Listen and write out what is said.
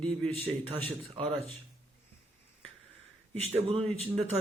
Bir şey, taşıt, araç. İşte bunun içinde.